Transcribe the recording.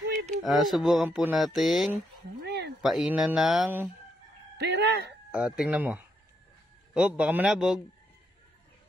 Subukan po natin painan ng pera. Tingnan mo. Oh, baka manabog.